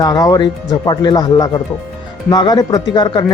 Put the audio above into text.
नागावर एक झपाटलेला हल्ला करतो. नागाने प्रतिकार करण्या.